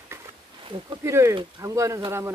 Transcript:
또 커피를 광고하는 사람은.